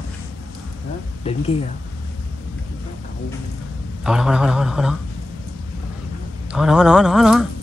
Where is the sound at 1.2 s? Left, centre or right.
Centre.